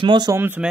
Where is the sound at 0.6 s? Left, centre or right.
Right.